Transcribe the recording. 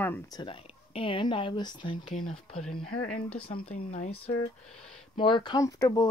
Tonight. And I was thinking of putting her into something nicer, more comfortable.